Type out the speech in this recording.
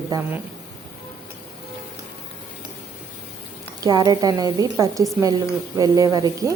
Carrot అనేది పచ్చి smell వెళ్ళే వరకు.